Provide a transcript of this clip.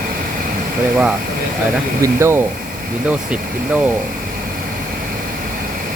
ก็เรียกว่าอะไรนะ Windows 10 Windows